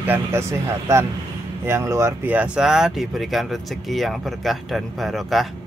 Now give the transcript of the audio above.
Kesehatan yang luar biasa, diberikan rezeki yang berkah dan barokah.